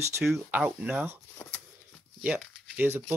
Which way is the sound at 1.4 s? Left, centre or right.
Left.